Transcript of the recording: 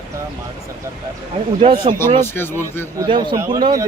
आता महाराष्ट्र सरकार काय आणि उद्या संपूर्ण मस्केच बोलते. उद्या संपूर्ण.